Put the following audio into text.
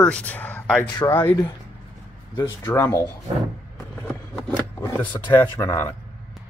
First, I tried this Dremmel with this attachment on it.